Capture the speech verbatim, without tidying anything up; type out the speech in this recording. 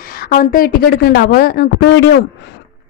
അവൻ തേട്ടി കിടക്കുന്നുണ്ട്. അപ്പോൾ നമുക്ക് പേടിയാവും.